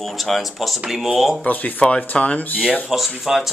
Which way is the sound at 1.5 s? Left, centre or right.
Left.